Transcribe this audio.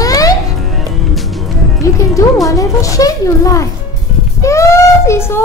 You can do whatever shape you like. Yes, it's all.